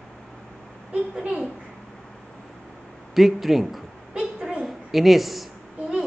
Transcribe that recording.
Big drink. Big drink. Big drink. In his. In.